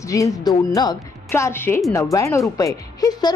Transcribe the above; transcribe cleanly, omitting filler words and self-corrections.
Jeans दोन नग 499 रुपये. हे सर्व.